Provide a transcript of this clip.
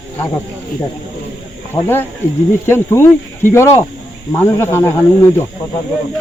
কাগজ দেখ। হদে এই জিনিসখান তুঁই কি গরো? মানুষর হানে হানে উনাই দও।